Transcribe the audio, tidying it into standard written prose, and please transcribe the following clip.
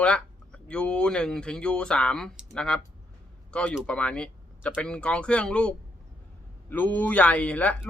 ละ U1 ถึง U3 นะครับ ก็อยู่ประมาณนี้ จะเป็นกองเครื่องลูก รูใหญ่และ